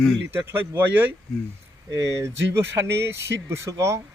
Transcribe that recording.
2 litre khlai buaiwi jibosani seat bwswk ong.